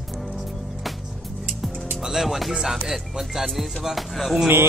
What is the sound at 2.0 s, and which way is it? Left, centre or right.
Speech, centre.